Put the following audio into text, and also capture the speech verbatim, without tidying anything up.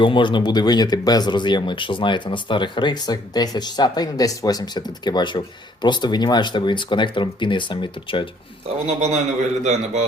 Його можна буде виняти без роз'єму, якщо знаєте, на старих R X десять шістдесят, та й на десять вісімдесят я таке бачив. Просто винімаєш, тебе він з конектором, піни самі торчать. Та воно банально виглядає набагато.